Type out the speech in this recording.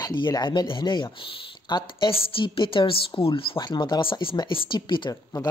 لي العمل هنايا at St Peter's School، في واحد المدرسة اسمها St Peter.